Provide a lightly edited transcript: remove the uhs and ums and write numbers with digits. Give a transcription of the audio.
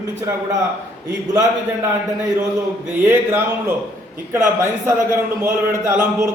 ఇచ్చినా కూడా ఈ గులాబీ జెండా అంటేనే ఈరోజు ఏ గ్రామంలో ఇక్కడ భైంసా దగ్గర నుండి మొదలు పెడితే అలంపూర్.